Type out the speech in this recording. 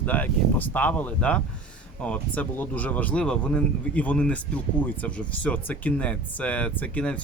Да, який поставили. Да? От, це було дуже важливо. Вони не спілкуються вже. Все, це кінець, це кінець.